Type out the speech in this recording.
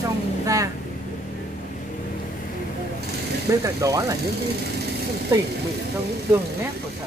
Trong da. Bên cạnh đó là những cái sự tỉ mỉ trong những đường nét của sản.